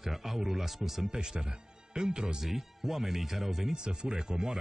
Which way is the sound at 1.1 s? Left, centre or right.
Right.